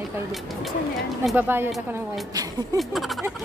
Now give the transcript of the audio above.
Wifi dito. Nagbabayad ako ng wifi.